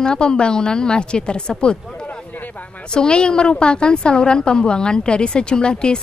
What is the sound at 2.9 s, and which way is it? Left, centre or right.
A woman's voice, centre.